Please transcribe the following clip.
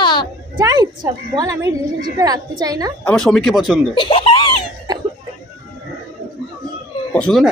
যা ইচ্ছা বল, আমি রিলেশনশিপটা রাখতে চাই না। আমার শ্রমিককে পছন্দ। পছন্দ না?